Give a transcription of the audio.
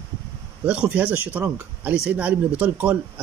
ويدخل في هذا الشطرنج. علي سيدنا علي بن أبي طالب قال.